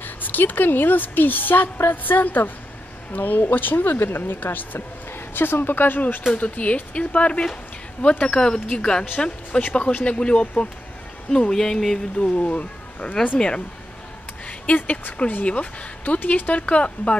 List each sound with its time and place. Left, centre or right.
0.0 s a woman's voice: left
6.3 s speech: left
8.4 s speech: centre
11.2 s speech: centre
12.2 s speech: left
14.8 s speech: left
15.4 s speech: left